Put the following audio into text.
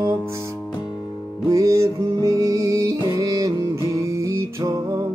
Walks with me and he talks.